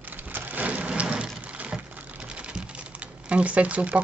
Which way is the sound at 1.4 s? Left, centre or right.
Centre.